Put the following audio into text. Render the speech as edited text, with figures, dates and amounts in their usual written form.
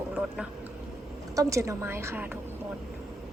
งรสเนาะ ต้มจืดหน่อไม้ค่ะทุกคน